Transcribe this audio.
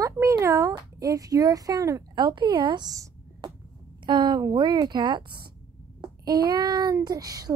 Let me know if you're a fan of LPS, Warrior Cats, and